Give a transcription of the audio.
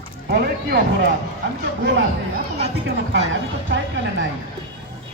বলে কি অপরাধ? আমি তো গোল আছি, এত লাথি কেন খাই? আমি তো চাই কানে নাই।